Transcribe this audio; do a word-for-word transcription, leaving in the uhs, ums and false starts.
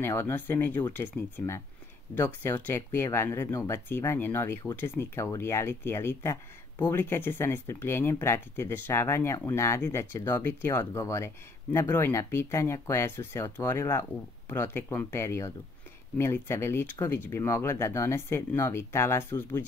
Odnose među učesnicima. Dok se očekuje vanredno ubacivanje novih učesnika u reality Elita, publika će sa nestrpljenjem pratiti dešavanja u nadi da će dobiti odgovore na brojna pitanja koja su se otvorila u proteklom periodu. Milica Veličković bi mogla da donese novi talas uzbuđenja.